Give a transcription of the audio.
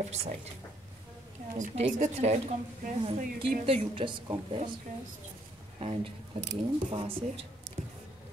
Left side. Yeah, take the thread, keep the uterus compressed, and again pass it.